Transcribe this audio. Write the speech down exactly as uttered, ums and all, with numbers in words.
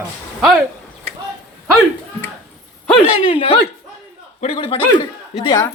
ಕುಡಿ ಕುಡಿ ಪಟಾಕಿ ಕುಡಿ ಇದೆಯಾ?